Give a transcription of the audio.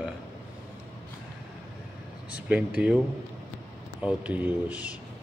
Explain to you how to use.